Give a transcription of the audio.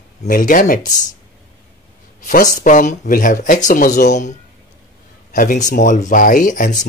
Male gametes. First sperm will have X chromosome having small y and small.